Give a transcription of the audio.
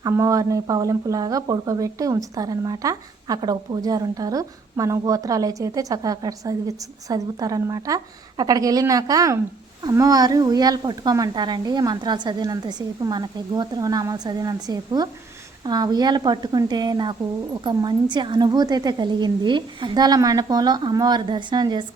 అమ్మవారిని పవలింపులాగా పడుకోబెట్టి ఉంచుతారనమాట. అక్కడ ఒక పూజారు ఉంటారు. మనం గోత్రాలు అయితే చక్కగా అక్కడ చదువుతారనమాట. అక్కడికి వెళ్ళినాక అమ్మవారు ఉయ్యాలు పట్టుకోమంటారండి. మంత్రాలు చదివినంతసేపు, మనకి గోత్రనామాలు చదివినంతసేపు ఆ ఉయ్యాల పట్టుకుంటే నాకు ఒక మంచి అనుభూతి అయితే కలిగింది. అద్దాల మండపంలో అమ్మవారి దర్శనం.